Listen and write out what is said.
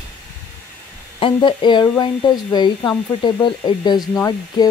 And the air vent is very comfortable. It does not give